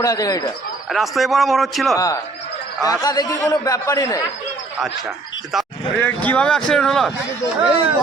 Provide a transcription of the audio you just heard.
আছে গাড়িটা। রাস্তায় বরাবর হচ্ছিল। হ্যাঁ, টাকা দেখি কোনো ব্যাপারই নেই। আচ্ছা, কিভাবে অ্যাক্সিডেন্ট হলো?